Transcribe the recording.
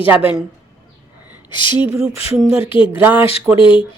যাবেন। শিবরূপ সুন্দরকে গ্রাস করে।